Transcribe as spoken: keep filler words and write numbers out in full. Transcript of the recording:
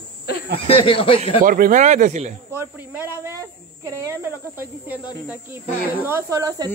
Por primera vez, decirle. Por primera vez, créeme lo que estoy diciendo ahorita aquí, porque no solo se